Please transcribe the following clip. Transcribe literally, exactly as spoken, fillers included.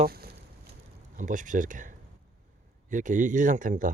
한번 보십시오. 이렇게 이렇게 이, 이 상태입니다.